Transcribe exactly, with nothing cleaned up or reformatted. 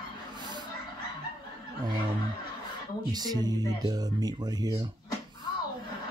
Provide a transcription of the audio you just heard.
Um, you see the meat right here.